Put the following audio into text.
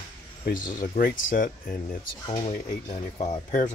This is a great set, and it's only $8.95. Pairs.